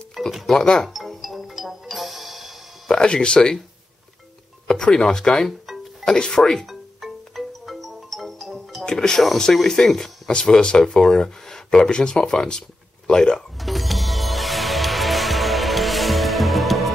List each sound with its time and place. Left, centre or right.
0.2 s music: centre
0.5 s speech: centre
0.8 s music: centre
2.9 s speech: centre
4.6 s speech: centre
6.6 s music: centre
8.8 s speech: centre
13.6 s music: centre